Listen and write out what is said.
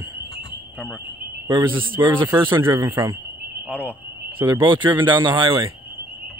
Pembroke. Where was this? Where was the first one driven from? Ottawa. So they're both driven down the highway.